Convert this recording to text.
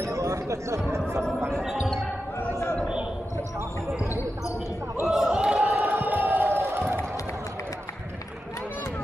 15分。